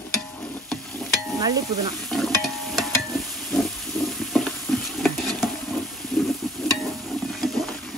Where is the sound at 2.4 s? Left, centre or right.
Centre.